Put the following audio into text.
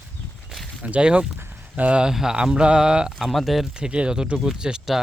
যাই হোক, আমরা আমাদের থেকে যতটুকু চেষ্টা।